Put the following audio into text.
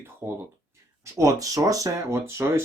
Холоду. От що ще